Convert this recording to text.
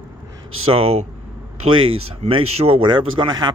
So please make sure whatever's going to happen.